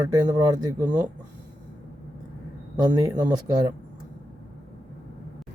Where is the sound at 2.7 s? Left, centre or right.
Centre.